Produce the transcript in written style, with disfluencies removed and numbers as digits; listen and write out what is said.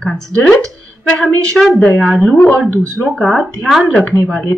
Considerate, वह हमेशा दयालु और दूसरों का ध्यान रखने वाले।